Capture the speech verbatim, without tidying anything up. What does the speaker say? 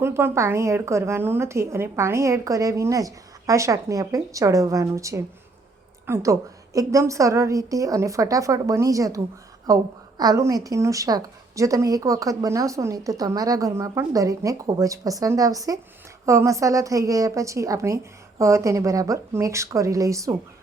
પણ પાણી એડ કરવાનું નથી અને પાણી એડ કર્યા વિના જ આ શાકને આપણે ચડવવાનું છે. તો એકદમ સરળ રીતે અને ફટાફટ બની જતું આવું આલુ મેથીનું શાક જો તમે એક વખત બનાવશો ને તો તમારા ઘરમાં પણ દરેકને ખૂબ જ પસંદ આવશે. મસાલા થઈ ગયા પછી આપણે તેને બરાબર મિક્સ કરી લઈશું.